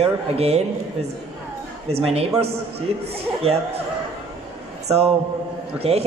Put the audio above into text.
Again with my neighbors. See? Yeah. So, okay.